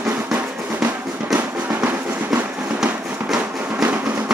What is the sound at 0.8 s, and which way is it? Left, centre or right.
Drum, right.